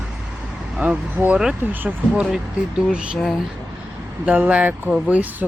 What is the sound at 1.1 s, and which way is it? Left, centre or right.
Speech, right.